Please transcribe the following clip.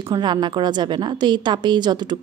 রান্না করা যাবে না। তো এই তাপেই যতটুকু।